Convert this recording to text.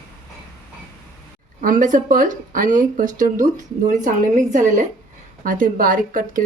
आंब्याचा पल्प आणि कस्टर्ड दूध दोन्ही चांगले मिक्स झालेले आहे. आता बारीक कट केले.